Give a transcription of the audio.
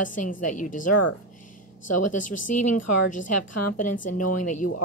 Blessings that you deserve. So with this receiving card, just have confidence in knowing that you